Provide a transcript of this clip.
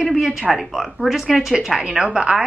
Gonna be a chatty vlog. We're just gonna chit chat, you know, but I